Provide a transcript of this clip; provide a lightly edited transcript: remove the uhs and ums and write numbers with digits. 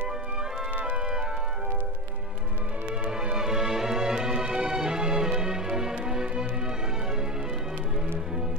(no speech)